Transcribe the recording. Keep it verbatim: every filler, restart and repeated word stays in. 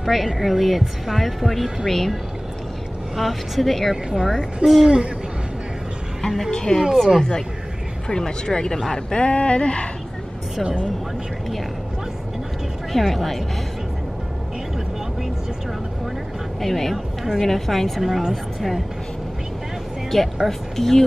Bright and early, it's five forty-three. Off to the airport. And the kids was like pretty much dragged them out of bed. So yeah, parent life. Anyway, we're gonna find somewhere else to get our fuel.